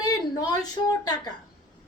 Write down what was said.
900 টাকা।